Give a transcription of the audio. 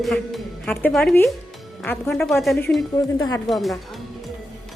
হাঁটতে পারবি? আধ ঘন্টা 45 মিনিট পুরো কিন্তু হাঁটবো আমরা।